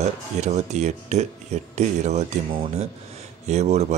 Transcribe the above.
28 8 23. A board.